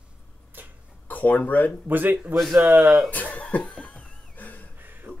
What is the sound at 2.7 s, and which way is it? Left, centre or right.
Speech, centre.